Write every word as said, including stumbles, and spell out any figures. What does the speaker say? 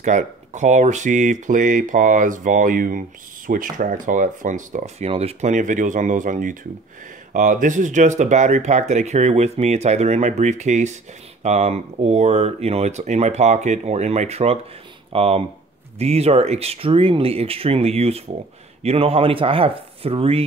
Got call, receive, play, pause, volume, switch tracks, all that fun stuff. You know, there's plenty of videos on those on YouTube. Uh, this is just a battery pack that I carry with me. It's either in my briefcase, um, or, you know, it's in my pocket or in my truck. Um, these are extremely, extremely useful. You don't know how many times I have three.